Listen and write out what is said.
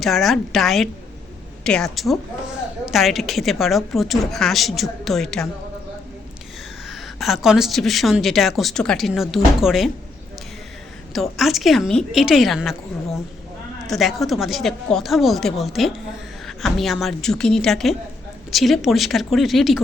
যারা ডায়েটে আছো তারা এটা খেতে পারো, প্রচুর আঁশযুক্ত এটা। কনস্টিপেশন যেটা কোষ্ঠকাঠিন্য দূর করে। তো আজকে আমি এটাই রান্না করব। তো দেখো, তোমাদের সাথে কথা বলতে বলতে আমি আমার জুকিনিটাকে ছিলে পরিষ্কার করে রেডি।